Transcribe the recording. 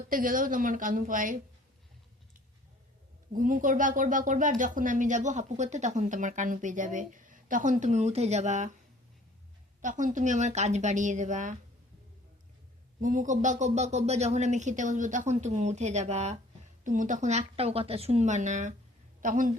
করতে গেলেও তোমার কানু পায়। ঘুমু করবা করবা করবা, আর যখন আমি যাব হাপু করতে তখন তোমার কানু পেয়ে যাবে, তখন তুমি উঠে যাবা, তখন তুমি আমার কাজ বাড়িয়ে দেবা। ঘুমু করবা করবা করবা, যখন আমি খেতে বসবো তখন তুমি উঠে যাবা, তুমি তখন একটাও কথা শুনবা না, তখন।